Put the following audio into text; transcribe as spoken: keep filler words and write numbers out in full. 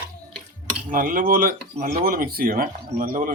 നല്ലപോലെ നല്ലപോലെ മിക്സ് ചെയ്യണേ, നല്ലപോലെ.